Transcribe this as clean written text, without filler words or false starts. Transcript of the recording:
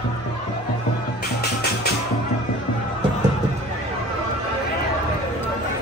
(no speech)